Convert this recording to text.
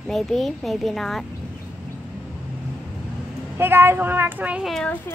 Maybe, maybe not. Hey guys, welcome back to my channel. If you